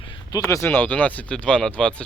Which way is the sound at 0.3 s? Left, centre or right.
Left.